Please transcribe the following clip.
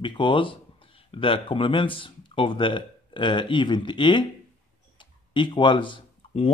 Because the complements of the event A equals.